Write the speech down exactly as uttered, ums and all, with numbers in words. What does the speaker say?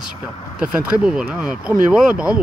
Super. T'as fait un très beau vol, hein. Premier vol, bravo.